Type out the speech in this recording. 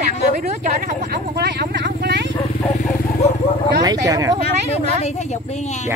Lần mà mấy đứa cho nó không có, ổng không có lấy, ổng nó không có lấy. Ông lấy trơn à. Không lấy luôn nữa. Đi thể dục đi nha.